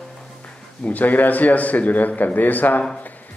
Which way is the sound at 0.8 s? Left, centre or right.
Left.